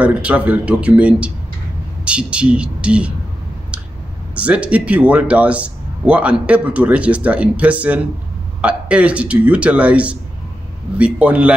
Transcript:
Travel Document TTD. ZEP holders who are unable to register in person are urged to utilize the online.